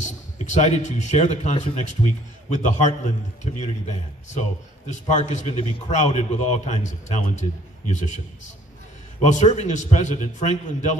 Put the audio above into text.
Excited to share the concert next week with the Heartland Community Band. So this park is going to be crowded with all kinds of talented musicians. While serving as president, Franklin Delano